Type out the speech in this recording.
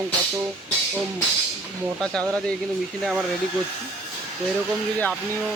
কত মোটা চাদরা দিয়ে কিন্তু মেশিনটা আমরা রেডি করছি। তো এরকম যদি আপনিও।